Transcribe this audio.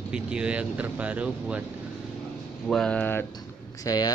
Video yang terbaru buat saya.